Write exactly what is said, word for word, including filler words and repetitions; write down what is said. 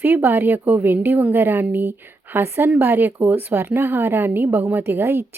భార్యకు వెండి ఉంగరాన్ని, హసన్ భార్యకు స్వర్ణహారాన్ని బహుమతిగా ఇచ్చారు.